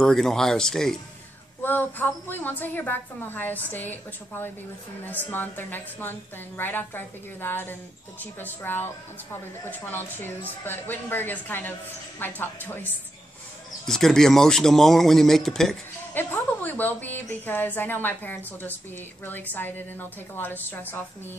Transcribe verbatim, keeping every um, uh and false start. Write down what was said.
And Ohio State? Well, probably once I hear back from Ohio State, which will probably be within this month or next month, and right after I figure that and the cheapest route, that's probably which one I'll choose. But Wittenberg is kind of my top choice. Is it going to be an emotional moment when you make the pick? It probably will be, because I know my parents will just be really excited and it'll take a lot of stress off me.